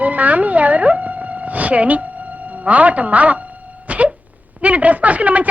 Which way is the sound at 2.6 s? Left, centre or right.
Right.